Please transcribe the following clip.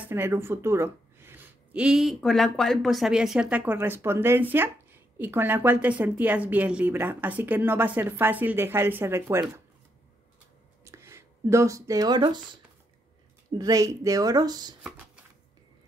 Tener un futuro y con la cual pues había cierta correspondencia y con la cual te sentías bien, Libra. Así que no va a ser fácil dejar ese recuerdo. Dos de oros, rey de oros.